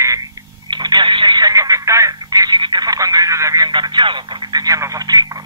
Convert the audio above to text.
Usted hace 6 años que está, quiere decir que usted fue cuando ellos le habían garchado, porque tenían los dos chicos.